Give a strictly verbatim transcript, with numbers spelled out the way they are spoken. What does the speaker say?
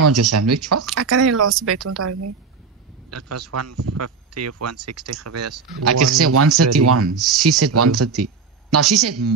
Want your sandwich, what? Ek kan nie die laaste bet onthou nie. Dit was one fifty of one sixty gewees. Ek het gesê one thirty-one. She said one thirty. No, she said.